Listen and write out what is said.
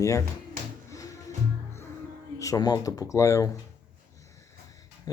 Ніяк. Що мав, то поклеїв.